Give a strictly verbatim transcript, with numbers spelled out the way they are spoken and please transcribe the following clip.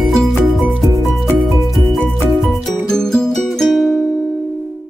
(no speech)